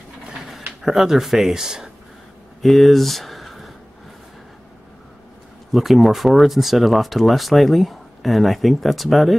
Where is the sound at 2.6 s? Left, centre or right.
Centre.